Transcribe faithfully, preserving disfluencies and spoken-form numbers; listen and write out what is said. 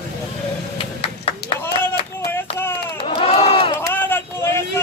Johar doctor YSR, Johar doctor YSR.